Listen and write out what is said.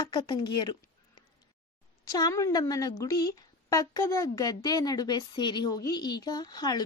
ಅಕ್ಕ ತಂಗಿಯರು. ಚಾಮುಂಡಮ್ಮನ ಗುಡಿ ಪಕ್ಕದ ಗದ್ದೆ ನಡುವೆ ಸೇರಿ ಹೋಗಿ ಈಗ ಹಾಳು.